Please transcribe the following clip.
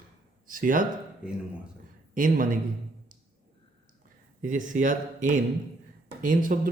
Siyad N মহাসাগর। N মানে কি? এই যে সিয়াদ এন, এন শব্দ।